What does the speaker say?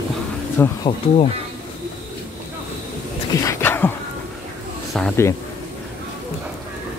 哇，这好多哦！这个太高，3点。